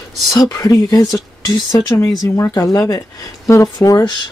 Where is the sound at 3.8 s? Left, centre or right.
Left.